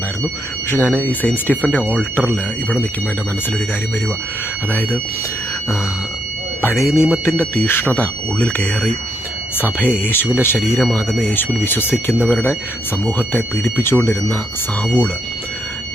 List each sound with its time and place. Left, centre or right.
0.7 s speech: left
2.3 s speech: right
6.6 s speech: left
7.3 s speech: left